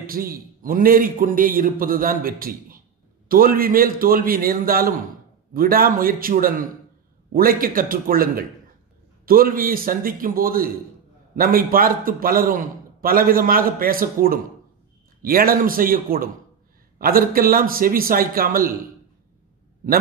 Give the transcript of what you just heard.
வெற்றி முன்னேறிக் கொண்டே இருப்பதுதான் வெற்றி. தோல்வி மேல் தோல்வி நேர்ந்தாலும் விடாமுயற்சியுடன் உழைக்க கற்றுக்கொள்ளுங்கள். தோல்வியை சந்திக்கும் போது நம்மை பார்த்து பலரும் பலவிதமாக பேசக்கூடும், ஏளனம் செய்யக்கூடும். அதற்கெல்லாம் செவி சாய்க்காமல்.